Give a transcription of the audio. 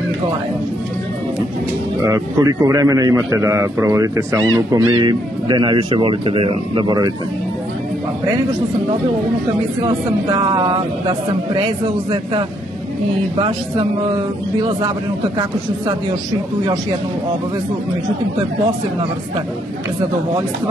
Nikolajevom. Koliko vremena imate da provodite sa unukom i gde najviše volite da boravite? Pa pre nego što sam dobila unuka, mislila sam da sam prezauzeta i baš sam bila zabrinuta kako ću sad još i tu još jednu obavezu. Međutim, to je posebna vrsta zadovoljstva.